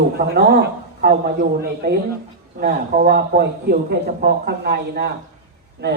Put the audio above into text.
ข้างนอกเข้ามาอยู่ในเต็นท์นะเพราะว่าปล่อยคิวแค่เฉพาะข้างในนะ เนี่ย